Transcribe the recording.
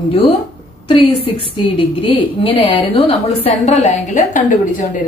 Into 360 degree. ഇങ്ങനെയായിരുന്നു നമ്മൾ central angle കണ്ടുപിടിച്ചുകൊണ്ടിരുന്നത്.